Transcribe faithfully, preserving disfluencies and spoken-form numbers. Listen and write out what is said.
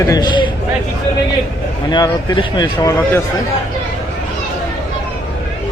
তিরিশ, মানে আরো তিরিশ মিনিট সময় বাকি আছে।